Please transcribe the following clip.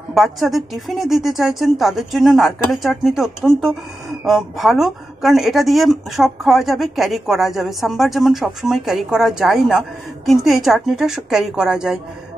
বাচ্চাদের টিফিনে দিতে চাইছেন, তাদের জন্য নারকেলের চাটনিটা অত্যন্ত ভালো, কারণ এটা দিয়ে সব খাওয়া যাবে, ক্যারি করা যাবে। সাম্বার যেমন সবসময় ক্যারি করা যায় না, কিন্তু এই চাটনিটা ক্যারি করা যায়।